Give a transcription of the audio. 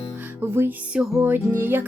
Ви сьогодні, як